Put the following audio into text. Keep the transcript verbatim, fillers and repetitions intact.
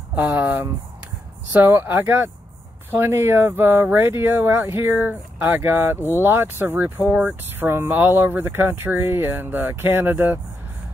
Um, so I got plenty of uh, radio out here. I got lots of reports from all over the country and uh, Canada.